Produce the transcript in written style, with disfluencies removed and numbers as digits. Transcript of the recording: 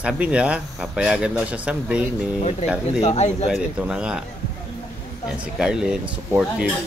Sabi niya, papayagan daw siya someday ni Carlene. Ito na nga. Yan si Carlene, supportive.